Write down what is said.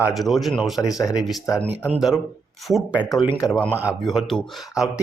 આજરોજ નવસારી શહેરી વિસ્તારની અંદર ફૂટ પેટ્રોલિંગ કરવામાં આવ્યું હતું. આવતી